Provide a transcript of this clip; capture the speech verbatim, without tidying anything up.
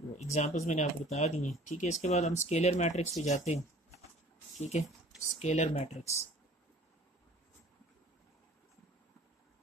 Examples मैंने आपको बता दी हैं, ठीक है। इसके बाद हम स्केलर मैट्रिक्स पे जाते हैं, ठीक है, स्केलर मैट्रिक्स।